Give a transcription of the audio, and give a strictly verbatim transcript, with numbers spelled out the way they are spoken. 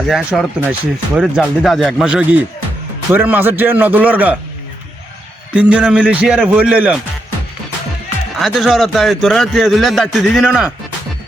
আজ আমি শহর তো নাইছি, শরীর জাল দিতে আজ এক মাস হয়ে গিয়ে শরীরের মাছের ট্রেন নতুলর গা তিনজনে মিলে শিয়ারে ভরে লইলাম। আজ তো শহর তাই তোরা টিয়ে দিলে দায়িত্ব দিবি না না।